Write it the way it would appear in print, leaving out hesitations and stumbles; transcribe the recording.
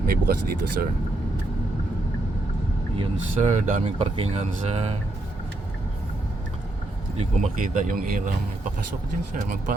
May bukas dito, sir. Yun, sir, daming parkingan, sir. Hindi ko makita yung iram. Papasok din, sir.